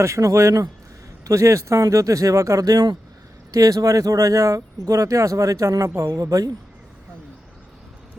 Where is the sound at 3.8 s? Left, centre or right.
Right.